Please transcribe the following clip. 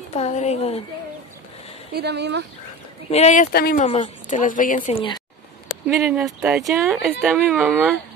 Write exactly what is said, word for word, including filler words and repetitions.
Padre. Mira, mi mamá. Mira, ya está mi mamá. Te las voy a enseñar. Miren, hasta allá está mi mamá.